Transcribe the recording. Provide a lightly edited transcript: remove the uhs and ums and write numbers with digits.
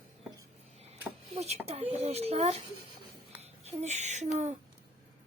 Bu çıktı arkadaşlar. Şimdi şunu.